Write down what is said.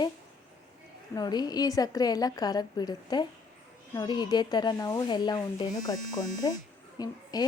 ನೋಡಿ, ಈ ಸಕ್ಕರೆ ಎಲ್ಲ ಕರಗಿಬಿಡುತ್ತೆ. ನೋಡಿ, ಇದೇ ಥರ ನಾವು ಎಲ್ಲ ಉಂಡೆನೂ ಕಟ್ಕೊಂಡ್ರೆ.